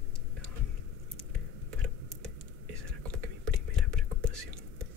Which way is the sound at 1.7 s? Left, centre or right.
Right.